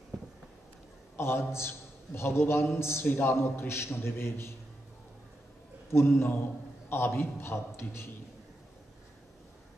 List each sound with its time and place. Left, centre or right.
1.1 s a man's voice: left
5.9 s a man's voice: left